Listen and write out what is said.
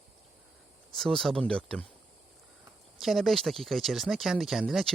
Sıvı sabun döktüm. Kene 5 dakika içerisinde kendi kendine çıktı.